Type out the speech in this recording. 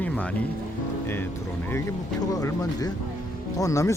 많이 들어오네요. 여기 뭐 표가 얼마인데? 남이.